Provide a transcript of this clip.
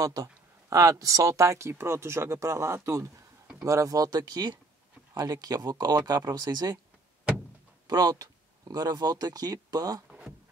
Pronto, ó. Ah, soltar aqui, pronto, joga pra lá tudo. Agora volta aqui. Olha aqui, ó, vou colocar pra vocês verem. Pronto. Agora volta aqui, pã.